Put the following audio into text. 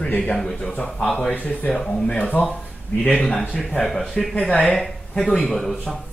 얘기하는 거죠. 그렇죠? 과거의 실수에 얽매여서 미래도 난 실패할 거야. 실패자의 태도인 거죠. 그렇죠?